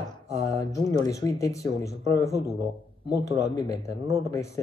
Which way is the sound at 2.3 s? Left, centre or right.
Left.